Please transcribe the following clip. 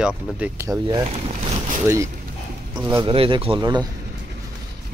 आपने देखा भी है भाई, लग रहे थे खोलना।